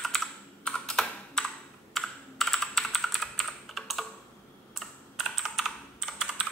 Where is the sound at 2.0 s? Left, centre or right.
Centre.